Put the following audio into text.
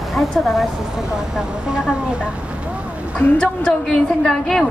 헤쳐나갈 수 있을 것 같다고 생각합니다. 긍정적인 생각이.